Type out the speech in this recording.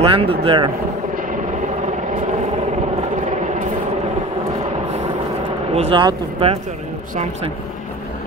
Landed there. Was out of battery or something.